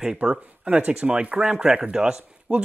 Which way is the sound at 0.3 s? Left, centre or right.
Centre.